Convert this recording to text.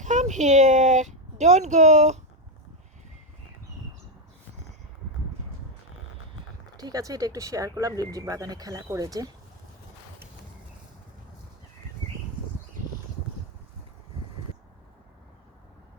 Come here, don't go. ঠিক আছে, এটা একটু শেয়ার করলাম, রিমঝিম বাগানে খেলা করেছে।